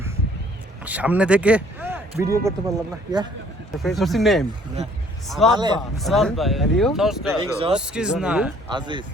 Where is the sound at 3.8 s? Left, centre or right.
Centre.